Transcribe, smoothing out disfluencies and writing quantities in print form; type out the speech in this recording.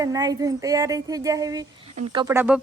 નાહી ધોઈને તૈયારી થઈ ગયા હેવી અને કપડાં.